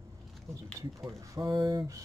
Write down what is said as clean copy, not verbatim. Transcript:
Those are 2.5s.